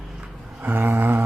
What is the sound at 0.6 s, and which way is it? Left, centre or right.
Speech, right.